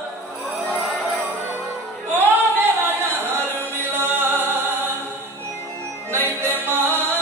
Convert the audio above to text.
ओ मेरा यार मिला नहीं ते।